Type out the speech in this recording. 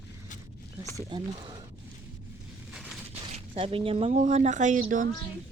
Kasi ano, sabi niya, manguha na kayo doon.